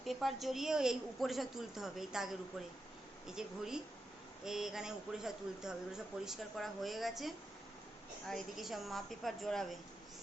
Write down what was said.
Paper জড়িয়ে এই উপরে সব তুলতে হবে, এই তাগের উপরে, এই যে ঘড়ি, এই এখানে উপরে সব তুলতে হবে। এগুলো সব পরিষ্কার করা হয়ে গেছে। আর এদিকে সব মা পেপার জড়াবে।